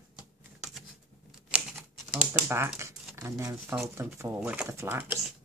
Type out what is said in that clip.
Fold them back and then fold them forward, the flaps.